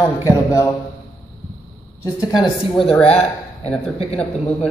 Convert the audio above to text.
Kettlebell, just to kind of see where they're at and if they're picking up the movement.